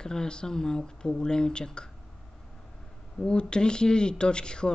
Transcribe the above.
Края съм малко по-големичък. 3000 точки, хора.